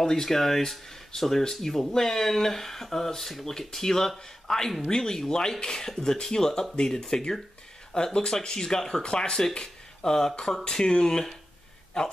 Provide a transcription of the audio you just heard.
All these guys. So there's Evil Lyn. Let's take a look at Teela. I really like the Teela updated figure. It looks like she's got her classic cartoon outfit.